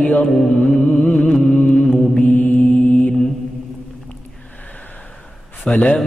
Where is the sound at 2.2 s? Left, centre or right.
Left.